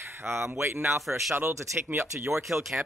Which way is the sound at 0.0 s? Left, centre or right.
Right.